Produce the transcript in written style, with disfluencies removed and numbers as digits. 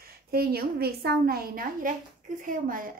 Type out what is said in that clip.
Thì những việc sau này nói gì đây? Cứ theo mà.